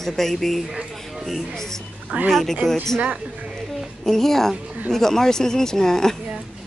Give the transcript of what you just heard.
The baby is really good. Internet. In here, you got Morrison's internet. Yeah.